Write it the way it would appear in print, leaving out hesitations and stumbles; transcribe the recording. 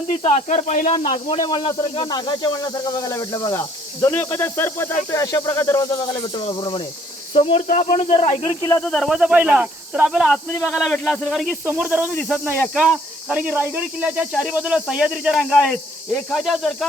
नंदीचा आकार पाहिला, नागमोड्या वळणासारखा, नागाच्या वळणासारखा बघायला भेटला बघा. जणू एखादा सर्प चालतोय अशा प्रकार दरवाजा बघायला भेटतो बघा पूर्णपणे. समोरचा आपण जर रायगड किल्ल्याचा दरवाजा पाहिला तर आपल्याला आतमध्ये बघायला भेटला असेल, कारण की समोर दरवाजा दिसत नाही का? कारण की रायगड किल्ल्याच्या चारी बाजूला सह्याद्रीच्या रांगा आहेत. एखाद्या जर का